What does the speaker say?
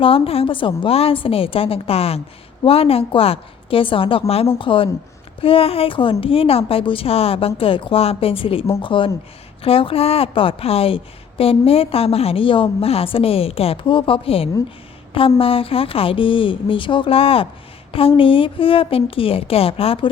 ร้อมทั้งผสมว่านเสน่ห์จันทร์ต่างๆ ว่านนางกวัก เกสรดอกไม้มงคล เพื่อให้คนที่นำไปบูชาบังเกิดความเป็นสิริมงคล แคล้วคลาดปลอดภัย เป็นเมตตามหานิยม มหาเสน่ห์แก่ผู้พบเห็น ทำมาค้าขายดี มีโชคลาภ ทั้งนี้เพื่อเป็นเกียรติแก่พระพุทธ